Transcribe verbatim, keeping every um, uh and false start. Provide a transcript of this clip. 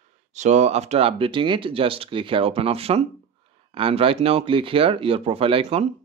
So after updating it, just click here open option, and right now click here your profile icon.